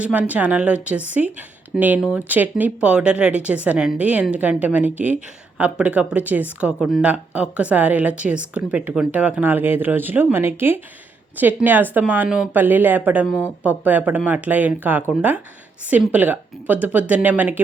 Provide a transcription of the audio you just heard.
మన ఛానల్లో వచ్చేసి నేను చట్నీ పౌడర్ రెడీ చేశానండి. ఎందుకంటే మనకి అప్పటికప్పుడు చేసుకోకుండా ఒక్కసారి ఇలా చేసుకుని పెట్టుకుంటే ఒక 4-5 రోజులు మనకి చట్నీ అస్తమాను పల్లీలు వేపడము, పప్పు వేపడము అట్లా ఏం కాకుండా సింపుల్గా పొద్దు పొద్దున్నే మనకి.